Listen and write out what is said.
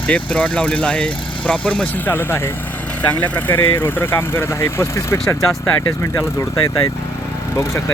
Depth rod लावलेला आहे. Proper machine चालत आहे. चांगल्या प्रकारे रोटर काम करत आहे. 35पेक्षा जास्त अटॅचमेंट त्याला जोडता येत आहेत. बघू शकता.